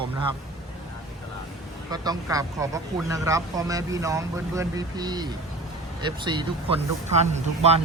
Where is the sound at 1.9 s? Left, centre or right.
Centre.